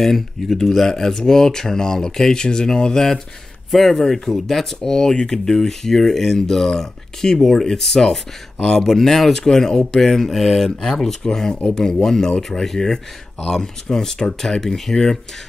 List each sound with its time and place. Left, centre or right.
0.0 s speech: centre
9.9 s mantra: centre
10.8 s speech: centre